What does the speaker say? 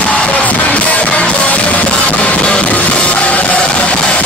'Cause we're never gonna.